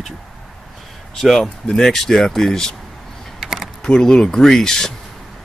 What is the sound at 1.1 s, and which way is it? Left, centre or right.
Speech, centre.